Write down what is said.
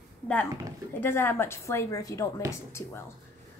It doesn't have much flavor if you don't mix it too well.